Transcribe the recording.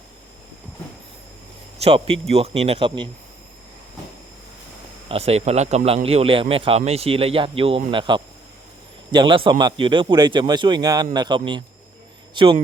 ชอบพริกหยวกนี่นะครับนี่ อาศัยพละกำลังเรี่ยวแรงแม่ขาวแม่ชีและญาติโยมนะครับ ยังรับสมัครอยู่เด้อผู้ใดจะมาช่วยงานนะครับนี่ ช่วง